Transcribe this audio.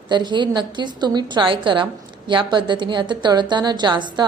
तर हे नक्कीच तुम्ही ट्राय करा या पद्धतीने. आता तळताना जास्त.